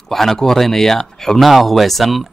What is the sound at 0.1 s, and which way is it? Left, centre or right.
Speech, centre.